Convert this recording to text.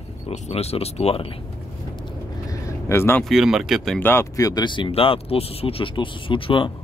Просто не са разтоварили. Не знам какви ремаркета им дават, какви адреси им дават, какво се случва, що се случва.